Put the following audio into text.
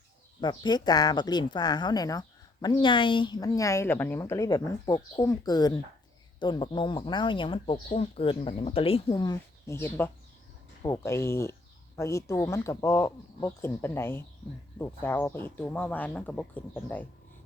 บักเพกาบักลิ้นฟ้าเฮาเนี่ยเนาะมันใหญ่มันใหญ่แล้วบัดนี้มันก็เลยแบบมันปกคลุมเกิน ต้นบักนงบักนาวอิหยังมันปกคลุมเกินบัดนี้มันก็เลยหุ่มนี่เห็นบ่ ปลูกไอ้ผักอีตูมันก็บ่ขึ้นปานใด ลูกสาวเอาผักอีตูมาหว่านมันก็บ่ขึ้นปานใด